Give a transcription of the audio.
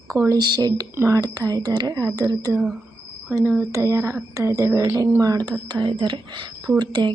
ಕೋಳಿ ಶೆಡ್ ಮಾಡ್ತಾ ಇದ್ದಾರೆ. ಅದರದ್ದು ಏನು ತಯಾರಾಗ್ತಾ ಇದೆ, ವೆಲ್ಡಿಂಗ್ ಮಾಡ್ತಾ ಇದ್ದಾರೆ ಪೂರ್ತಿಯಾಗಿ.